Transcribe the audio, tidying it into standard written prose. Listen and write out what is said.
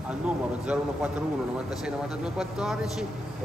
Al numero 0141 96 92 14.